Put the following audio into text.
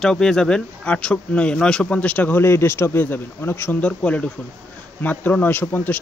পেয়ে যাবেন 800 950 টাকা হলে এই ড্রেসটাও পেয়ে যাবেন। অনেক সুন্দর কোয়ালিটিফুল, মাত্র 950।